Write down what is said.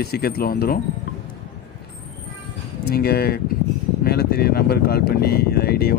சீக்கிரத்தில் வந்துடும். நீங்கள் மேலே தெரியிற நம்பருக்கு கால் பண்ணி ஐடியை.